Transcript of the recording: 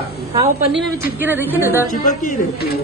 हाँ, वो पन्नी में भी चिपकी ना, देखिए ना इधर। चिपकी रहती है।